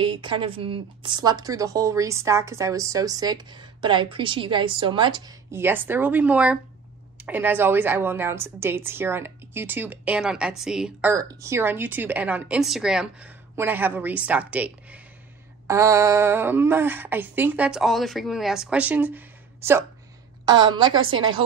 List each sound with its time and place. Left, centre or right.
0.0 s a woman's voice: centre
21.0 s a woman's voice: right